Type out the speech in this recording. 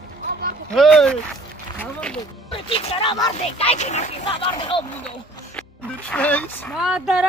Hey! Kikara barde, kai kina kisa barde ho budo. Face. Madara.